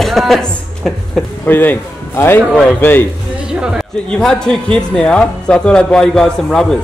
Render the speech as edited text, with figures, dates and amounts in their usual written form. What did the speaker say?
Nice. What do you think? A or a V? Sure. You've had two kids now, so I thought I'd buy you guys some rubbers.